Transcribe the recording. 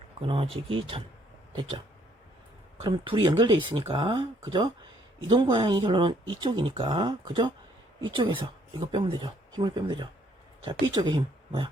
끊어지기 전. 됐죠? 그럼 둘이 연결돼 있으니까, 그죠? 이동 방향이 결론은 이쪽이니까, 그죠? 이쪽에서 이거 빼면 되죠. 힘을 빼면 되죠. 자, B쪽의 힘 뭐야?